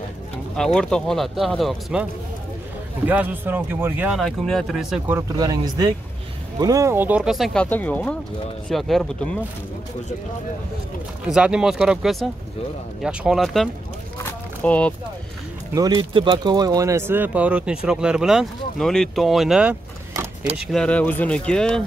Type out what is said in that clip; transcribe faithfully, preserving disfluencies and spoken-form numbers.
O'rta holatda ходовой qismi. Gaz установка bo'lgan, akkumulyator esa ko'rib turganingizdek. Buni oldi orqasidan kaltak yo'qmi? Yo'q. Suyaklari butunmi? Задний мост korobkasi? Zo'r. Yaxshi holatda. Xo'p. nol yetti боковой oynasi, поворотный chiroqlar bilan nol yetti oyna, eshiklari o'ziniki.